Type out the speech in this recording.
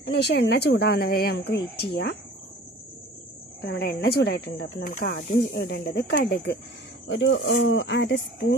അതിനുശേഷം എണ്ണ ചൂടാവുന്നവരെ നമുക്ക് വെയിറ്റ് ചെയ്യാം. അപ്പോൾ നമ്മുടെ എണ്ണ ചൂടായിട്ടുണ്ട്. അപ്പോൾ നമുക്ക് ആദ്യം ഇടേണ്ടത് കടുക്. ഒരു അര സ്പൂൺ.